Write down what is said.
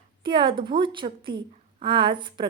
ती अद्भुत शक्ती आज.